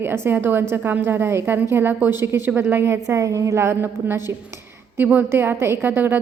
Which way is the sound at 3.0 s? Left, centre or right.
Right.